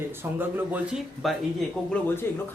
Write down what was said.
সংজ্ঞাগুলো বলছি বা এই যে এককগুলো বলছি, এগুলো।